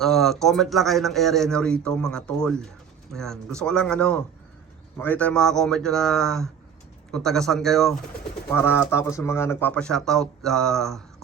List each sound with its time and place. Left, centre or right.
0.0 s speech: centre